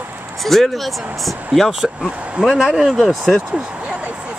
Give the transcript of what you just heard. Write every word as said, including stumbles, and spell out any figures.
Sister Really? Cousins. Y'all, Melinda, I didn't know they were sisters. Yeah, they sisters.